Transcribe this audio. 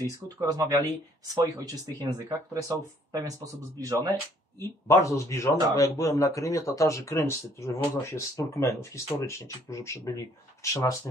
Tylko rozmawiali w swoich ojczystych językach, które są w pewien sposób zbliżone i... Bardzo zbliżone, tak. Bo jak byłem na Krymie, Tatarzy krymscy, którzy wywodzą się z Turkmenów, historycznie, ci, którzy przybyli w XIII